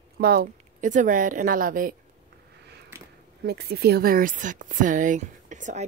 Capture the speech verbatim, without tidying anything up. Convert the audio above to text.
Well, it's a red and I love it. Makes you feel very sexy. So I